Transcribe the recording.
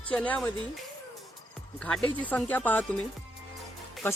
चण्यामध्ये घाटेची संख्या पहा तुम्ही.